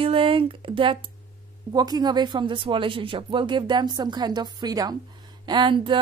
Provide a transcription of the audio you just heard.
Feeling that walking away from this relationship will give them some kind of freedom, and